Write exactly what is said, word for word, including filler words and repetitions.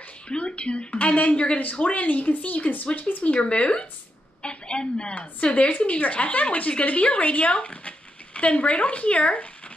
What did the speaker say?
Bluetooth. And then you're gonna just hold it in and you can see you can switch between your modes. F M mode. So there's gonna be your F M, which is gonna be your radio. Then right on here,